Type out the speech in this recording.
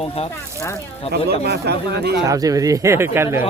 งครับ ขับรถมา 30 นาที 30 นาที กันเลย.